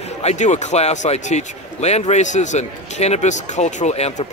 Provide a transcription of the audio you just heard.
I do a class, I teach landraces and cannabis cultural anthropology.